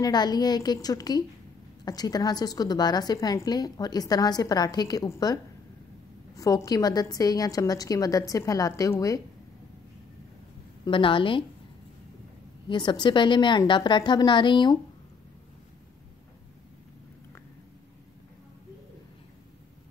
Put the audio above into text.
मैंने डाली है एक एक चुटकी। अच्छी तरह से उसको दोबारा से फेंट लें और इस तरह से पराठे के ऊपर फोक की मदद से या चम्मच की मदद से फैलाते हुए बना लें। ये सबसे पहले मैं अंडा पराठा बना रही हूँ।